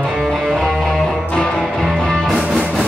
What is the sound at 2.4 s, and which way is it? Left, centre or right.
Music, centre.